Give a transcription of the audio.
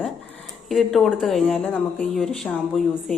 ഇതിട്ട് കൊടുത്തു കഴിഞ്ഞാൽ നമുക്ക് ഈ ഒരു ഷാമ്പു യൂസ്.